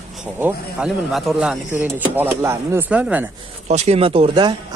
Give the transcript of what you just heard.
Xo'p, qani buni motorlarni ko'raylik, holatlarini, do'stlar, mana Toshkent motorda.